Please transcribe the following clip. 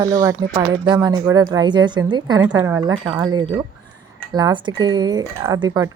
వాటిని పడేద్దామని కూడా ట్రై చేసింది, కానీ తన వల్ల కాలేదు. లాస్ట్కి అది.